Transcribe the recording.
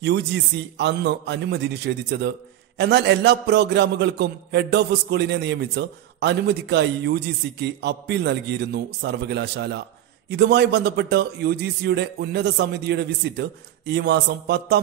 UGC അന്ന് അനുമതി നിഷേധിച്ചത്. എന്നാൽ എല്ലാ പ്രോഗ്രാമുകൾക്കും ഹെഡ് ഓഫ് സ്കൂളിനെ നിയമിച്ച് അനുമതിക്കായി UGCക്ക് അപ്പീൽ നൽകിയിരുന്നു സർവകലാശാല. ഇതുമായി ബന്ധപ്പെട്ട് UGCയുടെ ഉന്നത സമിതിയുടെ വിസിറ്റ് ഈ മാസം 10-ാം.